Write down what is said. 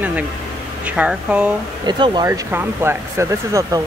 And the charcoal. It's a large complex. So this is the